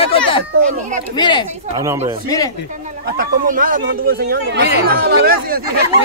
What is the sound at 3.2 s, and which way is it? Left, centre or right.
Speech, right.